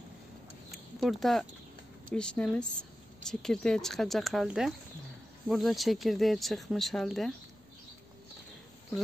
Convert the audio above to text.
Burada vişnemiz çekirdeğe çıkacak halde. Burada çekirdeğe çıkmış halde.